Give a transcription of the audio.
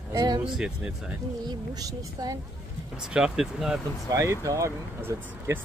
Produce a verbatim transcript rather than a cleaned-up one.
Ähm, Also muss jetzt nicht sein. Nee, muss nicht sein. Ich habe es geschafft, jetzt innerhalb von zwei Tagen, also jetzt gestern.